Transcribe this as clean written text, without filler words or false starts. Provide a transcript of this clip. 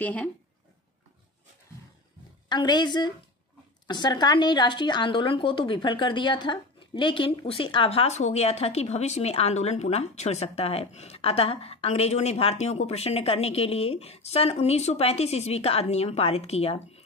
हैं। अंग्रेज सरकार ने राष्ट्रीय आंदोलन को तो विफल कर दिया था, लेकिन उसे आभास हो गया था कि भविष्य में आंदोलन पुनः छिड़ सकता है। अतः अंग्रेजों ने भारतीयों को प्रसन्न करने के लिए सन 1935 ईस्वी का अधिनियम पारित किया।